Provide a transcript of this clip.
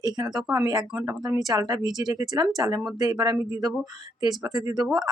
এখানে দেখো আমি 1 ঘন্টা মতো আমি চালটা ভিজিয়ে রেখেছিলাম। চালের মধ্যে এবার আমি দিয়ে দেবো তেজপাতা দিয়ে দেবো।